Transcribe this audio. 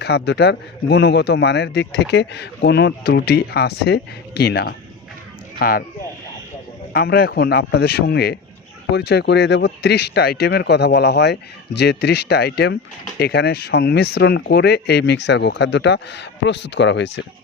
খাদ্যটার গুণগত মানের দিক থেকে কোনো ত্রুটি আছে কি না। আর আমরা এখন আপনাদের সঙ্গে পরিচয় করিয়ে দেব 30টা আইটেমের কথা বলা হয়, যে 30টা আইটেম এখানে সংমিশ্রণ করে এই মিক্সার গোখাদ্যটা প্রস্তুত করা হয়েছে।